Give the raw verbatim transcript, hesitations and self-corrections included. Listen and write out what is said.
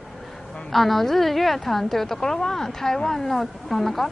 あの日月潭というところは台湾のの中。